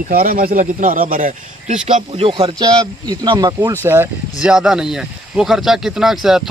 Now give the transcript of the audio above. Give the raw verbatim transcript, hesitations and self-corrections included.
दिखा रहा है माशाल्लाह कितना हरा भरा है। तो इसका जो ख़र्चा है इतना माकूल सा है, ज़्यादा नहीं है। वो ख़र्चा कितना सा है?